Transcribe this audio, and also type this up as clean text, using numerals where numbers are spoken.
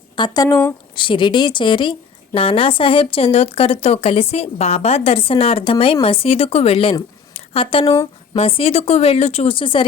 అతను షిరిడీ చేరి నానాసాహెబ్ చందోర్కర్తో కలిసి బాబా దర్శనార్థమై మసీదుకు వెళ్ళెను. అతను మసీదుకు వెళ్ళు చూచుసరికి.